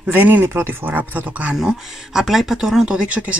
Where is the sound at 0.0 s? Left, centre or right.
Centre.